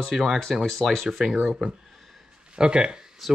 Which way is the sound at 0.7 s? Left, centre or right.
Centre.